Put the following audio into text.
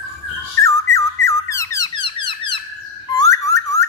(no speech)